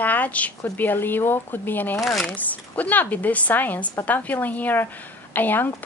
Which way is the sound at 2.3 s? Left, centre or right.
Centre.